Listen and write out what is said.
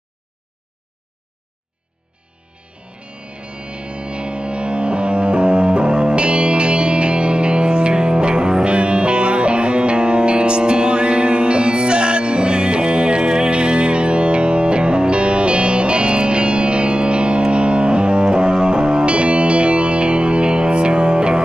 Figure in black, which points at me.